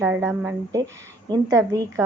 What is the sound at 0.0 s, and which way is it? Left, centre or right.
Speech, centre.